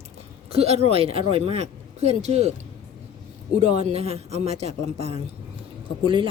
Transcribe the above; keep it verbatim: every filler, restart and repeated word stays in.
คืออร่อยนะอร่อยมาก เพื่อนชื่อ อุดรนะคะ เอามาจากลำปาง ขอบคุณหลาย